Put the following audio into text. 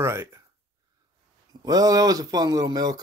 Right. Well, that was a fun little mail